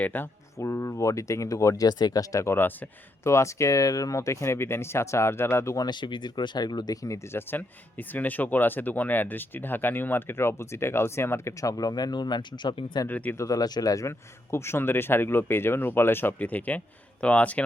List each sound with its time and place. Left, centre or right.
0.0 s speech: left
0.6 s speech: left
1.9 s speech: left
5.7 s speech: left
7.3 s speech: left
11.6 s speech: left
13.1 s speech: left
13.4 s speech: left
14.5 s speech: left